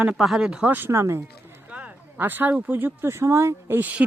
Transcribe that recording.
পাহাড়ে ধস নামে। আসার উপযুক্ত সময় এই।